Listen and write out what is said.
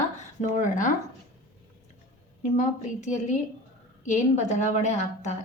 ನೋಡೋಣ. ನಿಮ್ಮ ಪ್ರೀತಿಯಲ್ಲಿ ಏನು ಬದಲಾವಣೆ ಆಗ್ತಾ